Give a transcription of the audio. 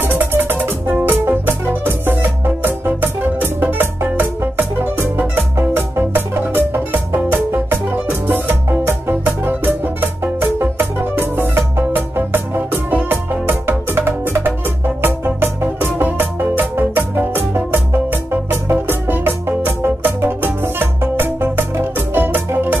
(no speech)